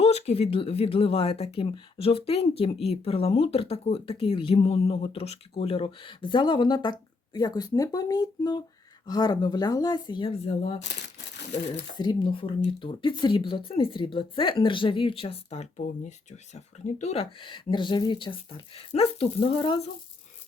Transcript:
Трошки відливає таким жовтеньким і перламутр такий лімонного трошки кольору. Взяла вона так якось непомітно, гарно вляглася, я взяла срібну фурнітуру. Під срібло, це не срібло, це нержавіюча сталь повністю вся фурнітура, нержавіюча сталь. Наступного разу.